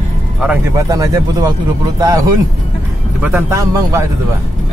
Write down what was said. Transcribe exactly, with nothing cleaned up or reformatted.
Orang jembatan aja butuh waktu dua puluh tahun. Jembatan tambang, Pak, itu tuh, Pak.